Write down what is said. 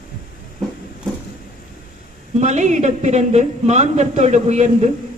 மலையிடப் பிறந்து மாந்தர் தொழ உயர்ந்து.